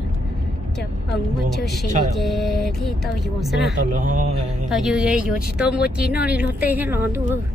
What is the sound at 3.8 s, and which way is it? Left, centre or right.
Speech, right.